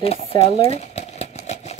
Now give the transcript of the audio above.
This seller.